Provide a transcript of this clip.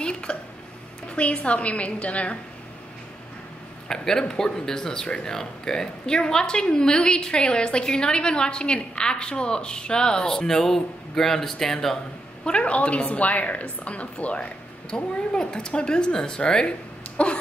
Can you please help me make dinner? I've got important business right now, okay? You're watching movie trailers, like you're not even watching an actual show. There's no ground to stand on. What are all these wires on the floor? Don't worry about it. That's my business, all right?